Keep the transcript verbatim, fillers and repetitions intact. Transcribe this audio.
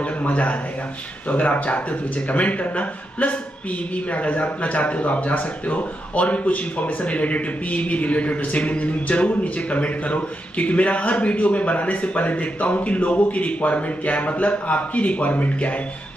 तो मजा आ जाएगा। तो अगर आप चाहते हो तो नीचे कमेंट करना। प्लस पीईबी में अगर जाना चाहते हो तो आप जा सकते हो। और भी कुछ information related to P E B, related to civil engineering जरूर नीचे कमेंट करो, क्योंकि मेरा हर वीडियो में बनाने से पहले देखता हूँ कि लोगों की रिक्वायरमेंट क्या है, मतलब आपकी रिक्वायरमेंट क्या है।